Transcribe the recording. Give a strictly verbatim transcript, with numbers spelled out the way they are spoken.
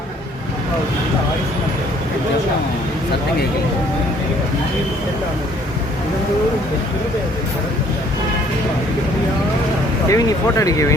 அப்பா ஒரு நல்ல ஆயுசு சத்தம் கேட்கல. செல்லாமல் தினந்தோறும் உங்கள் கிருபை அதை தொடர்ந்து. கெவின், நீ ஃபோட்டோ எடு கெவின்.